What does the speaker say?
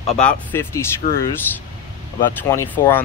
About 50 screws, about 24 on